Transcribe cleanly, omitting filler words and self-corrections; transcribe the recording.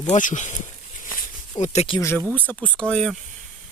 Бачу. От такі вже вуса пускає.